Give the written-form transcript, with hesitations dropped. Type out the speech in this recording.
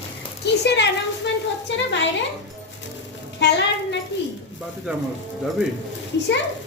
কিসের অ্যানাউন্সমেন্ট হচ্ছে রে বাইরে? খেলার নাকি? বাটি চামচ যাবি? কিসের?